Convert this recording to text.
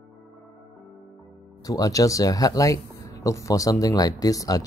To adjust your headlight, look for something like this.